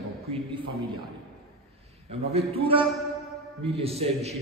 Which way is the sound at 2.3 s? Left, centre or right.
Right.